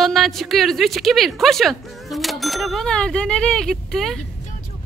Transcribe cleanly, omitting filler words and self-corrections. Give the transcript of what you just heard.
Ondan çıkıyoruz. 3, 2, 1 koşun. Araba nerede? Nereye gitti?